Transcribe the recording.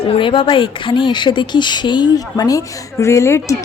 ওরে বাবা, এখানে এসে দেখি সেই মানে রেলের।